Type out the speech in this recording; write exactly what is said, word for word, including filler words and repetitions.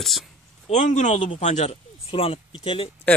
on gün oldu bu pancar sulanıp biteli. Evet.